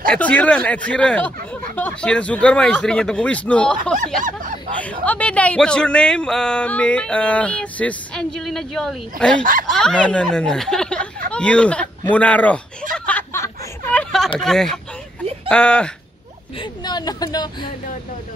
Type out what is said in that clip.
Ed Sheeran, Ed Sheeran. Shireen Sungkar mah istrinya Teuku Wisnu. Oh iya. Oh, beda itu. What's your name, My name is sis? Angelina Jolie. Eh, no. You Munaroh. Oke. No.